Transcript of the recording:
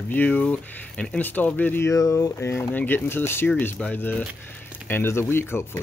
Review and install video, and then get into the series by the end of the week, hopefully.